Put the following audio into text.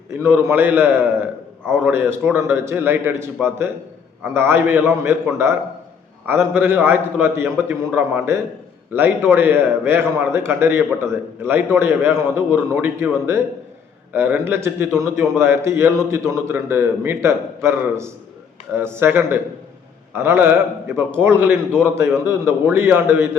இன்னொரு மலையில் அவருடைய ஸ்டூடெண்ட்டை வச்சு லைட் அடித்து பார்த்து அந்த ஆய்வையெல்லாம் மேற்கொண்டார். அதன் பிறகு 1983ஆம் ஆண்டு லைட்டோடைய வேகமானது கண்டறியப்பட்டது. லைட்டோடைய வேகம் வந்து ஒரு நொடிக்கு வந்து 2,99,792 metre per second. அதனால் இப்போ கோள்களின் தூரத்தை வந்து இந்த ஒளி ஆண்டு வைத்து.